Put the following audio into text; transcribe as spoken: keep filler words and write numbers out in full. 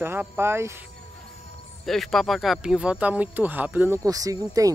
Rapaz, Deus papa capim volta muito rápido, eu não consigo entender.